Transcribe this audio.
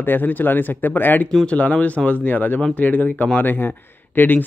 ऐसे नहीं चला नहीं सकते, पर ऐड क्यों चलाना मुझे समझ नहीं आ रहा। जब हम ट्रेड करके कमा रहे हैं, ट्रेडिंग।